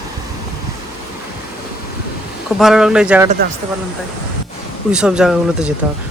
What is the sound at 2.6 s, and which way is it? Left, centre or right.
Speech, centre.